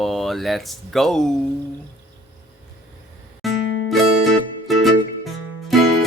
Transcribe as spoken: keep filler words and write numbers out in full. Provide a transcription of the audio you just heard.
Let's go!